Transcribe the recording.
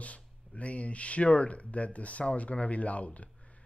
They ensure that the sound is gonna be loud.